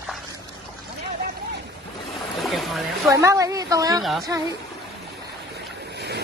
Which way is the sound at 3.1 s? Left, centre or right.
Centre.